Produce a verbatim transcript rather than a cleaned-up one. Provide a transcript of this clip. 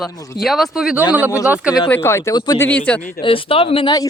Я вас повідомила, будь Я не можу ласка, викликайте. стояти отут От постійно, розумієте, подивіться, е, став мене і.